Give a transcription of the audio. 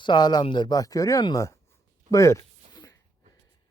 Sağlamdır. Bak görüyor musun? Buyur.